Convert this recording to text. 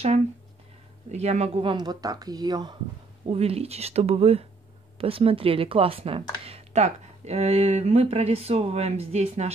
Я могу вам вот так ее увеличить, чтобы вы посмотрели. Классная. Так, мы прорисовываем здесь наш.